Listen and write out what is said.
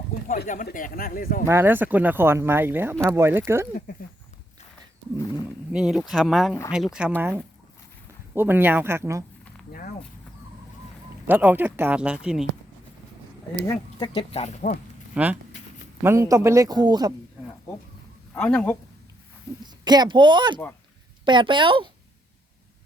คุณพ่ออย่ามันแตกนักเลยซ่อ มาแล้วสกลนครมาอีกแล้ว มาบ่อยเหลือเกินนี่ลูกค้าม้างให้ลูกค้าม้างโอ้มันยาวคักเนาะ ยาว ตัดออกจากกาดละที่นี่ ไอ้ยังจักเจ็ดจานกับพ่อ ฮะมันต้องเป็นเลขคู่ครับ ห้าหกเอายังหก แค่โพด บ่ แปดไปเอา